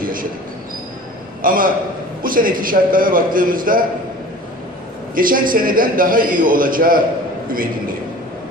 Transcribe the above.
Yaşadık. Ama bu seneki şartlara baktığımızda geçen seneden daha iyi olacağı ümidindeyim.